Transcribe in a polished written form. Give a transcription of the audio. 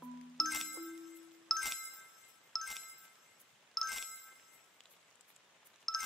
(no speech)